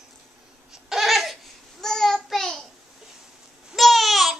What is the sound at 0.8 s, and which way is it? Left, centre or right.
Laughter, centre.